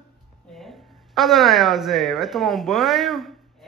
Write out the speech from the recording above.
É. A dona Elza aí, vai tomar um banho.